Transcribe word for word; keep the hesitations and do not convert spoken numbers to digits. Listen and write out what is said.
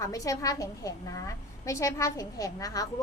ไม่ใช่ผ้าแข็งๆนะ ไม่ใช่ผ้าแข็งๆนะคะคุณ